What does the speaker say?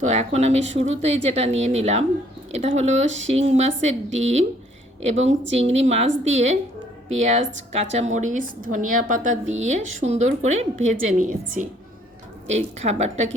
তো এখন আমি শুরুতেই যেটা নিয়ে নিলাম, এটা হলো শিং মাছের ডিম এবং চিংড়ি মাছ দিয়ে পেঁয়াজ, কাঁচামরিচ, ধনিয়া পাতা দিয়ে সুন্দর করে ভেজে নিয়েছি। এই খাবারটা।